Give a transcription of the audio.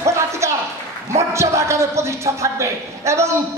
ভোটাধিকার মর্যাদা আকারে প্রতিষ্ঠা থাকবে এবং।